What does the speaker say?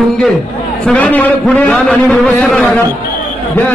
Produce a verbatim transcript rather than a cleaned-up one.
सगळ्यांनी इकडे पुढे या आणि व्यवस्था लागा. या.